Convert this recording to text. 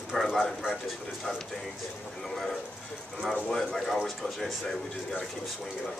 Prepare a lot in practice for this type of things, and no matter what, like I always Coach James say, we just got to keep swinging up.